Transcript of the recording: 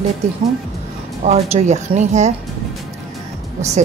लेती हूँ और जो यखनी है उसे।